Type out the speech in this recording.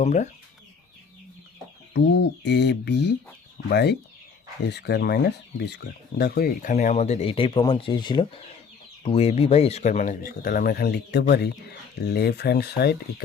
আমরা 2ab by a square minus b square। দেখো, এখানে আমাদের এইটাই প্রমাণ চেয়েছিল, 2ab by a square minus b square। তাহলে আমরা এখানে লিখতে পারি left hand side.